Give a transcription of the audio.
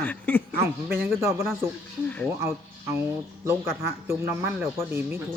เอ้า มันเป็นหยังคือทอดบ่ทันสุก โอ้ เอาลงกระทะจุ่มน้ำมันแล้ว พอดีมีธุ